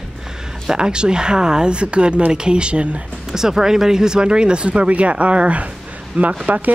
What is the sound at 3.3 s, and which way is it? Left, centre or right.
Speech, centre.